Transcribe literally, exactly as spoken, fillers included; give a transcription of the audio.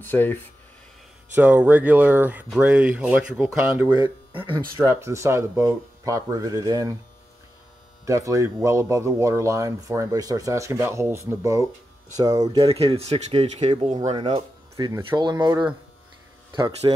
Safe. So regular gray electrical conduit strapped to the side of the boat, pop riveted in. Definitely well above the water line before anybody starts asking about holes in the boat. So dedicated six gauge cable running up, feeding the trolling motor, tucks in.